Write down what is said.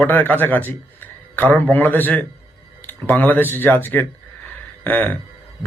বর্ডারের কাছাকাছি। কারণ বাংলাদেশে যে আজকের।